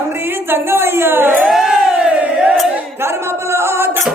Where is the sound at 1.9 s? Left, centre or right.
Right.